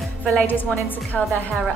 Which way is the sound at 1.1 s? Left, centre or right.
Centre.